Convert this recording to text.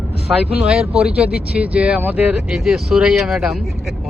সাইফুল ভাইয়ের পরিচয় দিচ্ছি যে আমাদের এই যে সুরাইয়া ম্যাডাম।